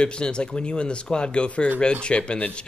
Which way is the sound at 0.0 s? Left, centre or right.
Left.